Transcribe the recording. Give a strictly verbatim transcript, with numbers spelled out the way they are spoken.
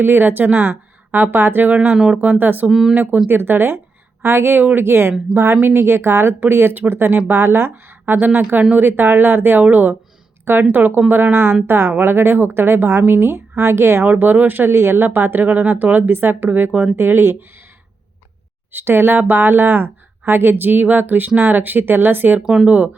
ಇಲ್ಲಿ ರಚನಾ ಆ ಪಾತ್ರೆಗಳನ್ನ ನೋಡ್ಕೊತ ಸುಮ್ಮನೆ ಕುಂತಿರ್ತಾಳೆ. ಹಾಗೆ ಇವಳಿಗೆ ಭಾಮಿನಿಗೆ ಖಾರದ ಪುಡಿ ಎರಚ್ಬಿಡ್ತಾನೆ ಬಾಲ. ಅದನ್ನು ಕಣ್ಣೂರಿ ತಾಳಲಾರ್ದೆ ಅವಳು ಕಣ್ಣು ತೊಳ್ಕೊಂಬರೋಣ ಅಂತ ಒಳಗಡೆ ಹೋಗ್ತಾಳೆ ಭಾಮಿನಿ. ಹಾಗೆ ಅವಳು ಬರುವಷ್ಟರಲ್ಲಿ ಎಲ್ಲ ಪಾತ್ರೆಗಳನ್ನು ತೊಳೆದು ಬಿಸಾಕ್ಬಿಡ್ಬೇಕು ಅಂತೇಳಿ ಸ್ಟೆಲಾ, ಬಾಲ, ಹಾಗೆ ಜೀವ, ಕೃಷ್ಣ, ರಕ್ಷಿತ್ ಎಲ್ಲ ಸೇರಿಕೊಂಡು.